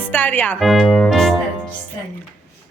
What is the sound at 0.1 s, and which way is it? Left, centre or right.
Speech, left.